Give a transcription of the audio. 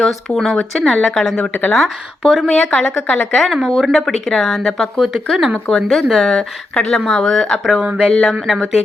ஸ்பூனோ வச்சு நல்லா கலந்து விட்டுக்கலாம். பொறுமையாக கலக்க கலக்க நம்ம உருண்டை பிடிக்கிற அந்த பக்குவத்துக்கு நமக்கு வந்து இந்த கடலை மாவு அப்புறம் வெல்லம் நம்ம.